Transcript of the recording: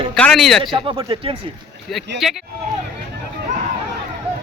কারা নিয়ে যাচ্ছে? চাপা পড়ছে টিএমসি। কে কে?